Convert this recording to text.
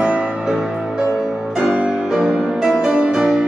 (no speech)